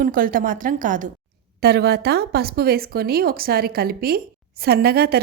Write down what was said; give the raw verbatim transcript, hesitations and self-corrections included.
కొలత మాత్రం కాదు. తర్వాత పసుపు వేసుకొని ఒకసారి కలిపి సన్నగా తరు.